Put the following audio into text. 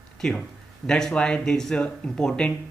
theorem. That's why there is a important.